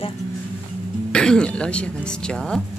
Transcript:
러시아 가수죠.